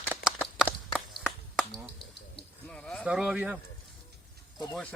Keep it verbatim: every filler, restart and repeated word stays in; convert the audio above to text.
Ну. Здоровья, побольше.